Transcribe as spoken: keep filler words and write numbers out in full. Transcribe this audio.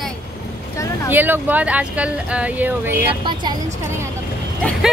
चलो ना, ये लोग बहुत आजकल ये हो गई है। चैलेंज करेंगे।